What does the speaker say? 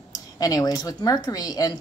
Anyways, with Mercury and